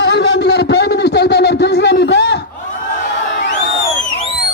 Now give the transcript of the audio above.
రాహుల్ గాంధీ గారు prime minister అవుతున్నారు, తెలుసునా మీకు?